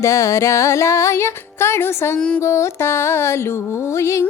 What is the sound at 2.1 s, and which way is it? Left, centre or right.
Speech, centre.